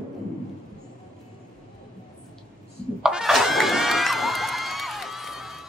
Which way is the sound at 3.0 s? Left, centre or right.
Centre.